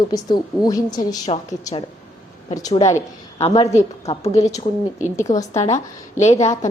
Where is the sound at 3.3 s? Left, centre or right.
Left.